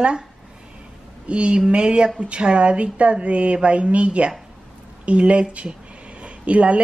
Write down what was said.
Y media cucharadita de vainilla y leche. Y la